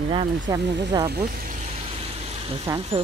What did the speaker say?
Ra mình xem những cái giờ bus buổi sáng sớm.